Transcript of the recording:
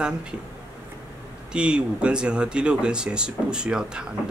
3品，第五根弦和第六根弦是不需要弹的。